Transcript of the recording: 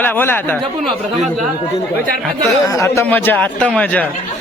बोला बोला आता. जपून वापरा, समजला? चार पाच. आता आता मजा, आता मजा.